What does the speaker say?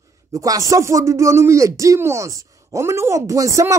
Because asɔfoɔ dodoɔ no mu yɛ demons. Wɔn ne wɔ bonsam.